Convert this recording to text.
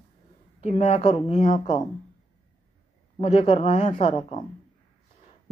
कि मैं करूँगी यहाँ काम, मुझे करना है सारा काम।